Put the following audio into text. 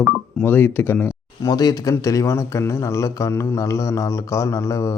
மொத ஈத்து கன்று. மொத ஈத்து கன்று தெளிவான கன்று, நல்ல கன்று, நல்ல நாலு கால் நல்ல.